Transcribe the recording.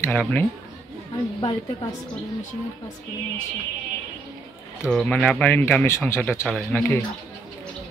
আর আপনি? আমি বাড়িতে কাজ করি, মেশিনের কাজ করি। তো মানে আপনার ইনকামে সংসারটা চালায় নাকি?